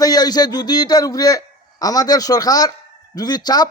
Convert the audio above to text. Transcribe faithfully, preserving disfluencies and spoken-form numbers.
হয়েছে, যদি এটার উপরে আমাদের সরকার যদি চাপ।